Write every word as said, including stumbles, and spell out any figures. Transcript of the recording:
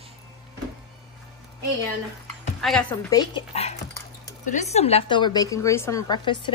And I got some bacon. So this is some leftover bacon grease from breakfast today.